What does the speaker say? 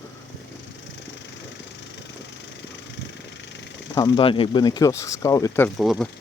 Там далі, якби не кіоск з кавою, теж було б.